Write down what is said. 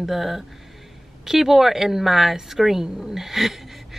The keyboard and my screen.